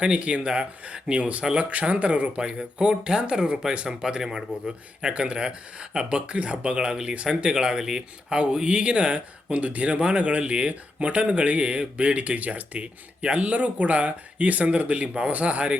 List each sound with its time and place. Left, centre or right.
0.0 s speech: right
2.4 s speech: right
8.4 s speech: right
12.2 s speech: right